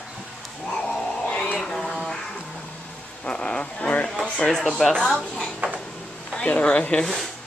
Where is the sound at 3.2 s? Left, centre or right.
Centre.